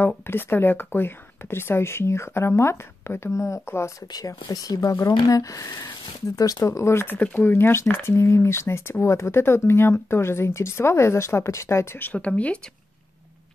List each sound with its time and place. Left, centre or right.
0.3 s speech: left
4.1 s speech: left
6.3 s speech: left
6.6 s speech: left
7.3 s speech: left
12.0 s speech: left